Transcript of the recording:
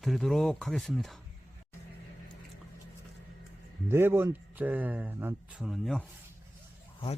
드리도록 하겠습니다. 네 번째 난초는요.